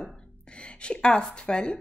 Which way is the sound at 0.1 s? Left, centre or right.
Left.